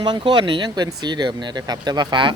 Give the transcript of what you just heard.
บางโคนนี่ยังเป็นสีเดิมเนี่ยนะครับ แต่ว่าฝา